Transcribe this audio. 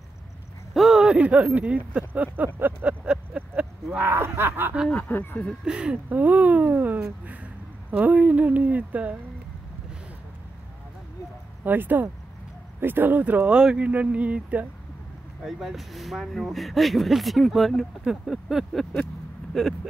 Ay, nanita. Ay, nanita. Ahí está. Ahí está el otro. Ay, nanita. Ahí va el sin mano. Ahí va el sin mano.